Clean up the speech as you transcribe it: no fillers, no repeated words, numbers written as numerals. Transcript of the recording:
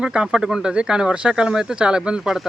కూడా కంఫర్ట్గా ఉంటుంది. కానీ వర్షాకాలం అయితే చాలా ఇబ్బందులు పడతారు.